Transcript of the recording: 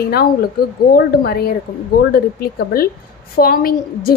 உங்களுக்கு கோல்டு மாதிரியே இருக்கும். Gold replicable farming.